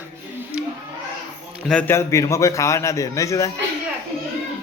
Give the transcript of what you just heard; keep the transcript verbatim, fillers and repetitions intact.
ને અત્યારે ભીડમાં કોઈ ખાવા ના દે, નહીં શું?